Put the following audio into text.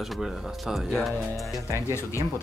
Súper desgastada ya. Ya. También tiene su tiempo.